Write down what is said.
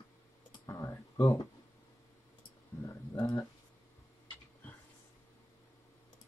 Alright, boom. And there's that.